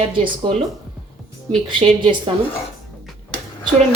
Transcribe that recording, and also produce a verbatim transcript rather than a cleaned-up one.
తయారు చేసుకోవాలో మీకు షేర్ చేస్తాను. చూడండి.